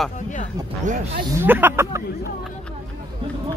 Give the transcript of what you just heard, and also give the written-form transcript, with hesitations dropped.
아, 뭐야, 씨.